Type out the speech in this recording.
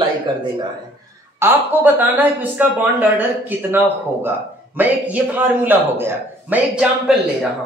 कर देना है। आपको बताना है कि उसका बॉन्ड ऑर्डर कितना होगा। मैं एक ये फार्मूला हो गया, मैं एग्जाम्पल ले रहा।